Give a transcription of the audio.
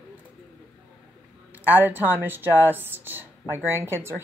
Added time is just my grandkids are